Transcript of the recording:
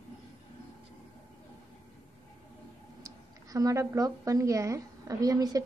हमारा ब्लॉक बन गया है। अभी हम इसे